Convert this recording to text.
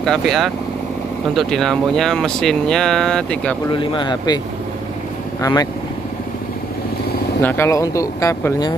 kVA. Untuk dinamonya mesinnya 35 HP Amek. Nah, kalau untuk kabelnya